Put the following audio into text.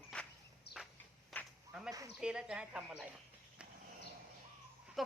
ไม่ทุ่มเทแล้วจะให้ทำอะไร ก็